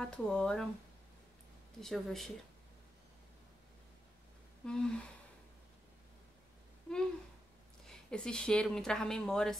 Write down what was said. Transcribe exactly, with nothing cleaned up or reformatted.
Quatro horas. Deixa eu ver o cheiro. Hum. Hum. Esse cheiro me traz a memória.